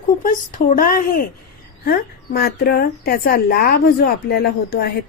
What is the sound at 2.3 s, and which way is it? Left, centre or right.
A woman's voice, left.